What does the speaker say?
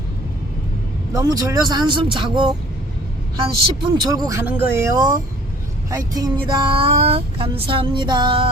너무 졸려서 한숨 자고 한 10분 졸고 가는 거예요. 화이팅입니다. 감사합니다.